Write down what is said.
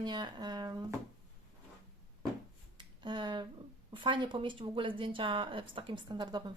Fajnie pomieścił w ogóle zdjęcia w takim standardowym.